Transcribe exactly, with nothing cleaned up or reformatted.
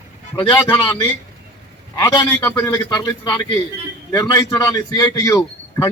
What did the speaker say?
ప్రజాధనాన్ని ఆదానీ కంపెనీలకి తరలించడానికి నిర్ణయించడాన్ని సిఐటియు.